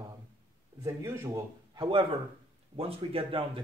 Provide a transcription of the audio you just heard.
than usual. However, once we get down the